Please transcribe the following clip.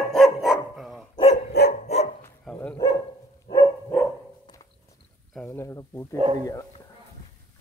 അവനെ ഇവിടെ പൂട്ടിയിട്ടിരിക്കുകയാണ്.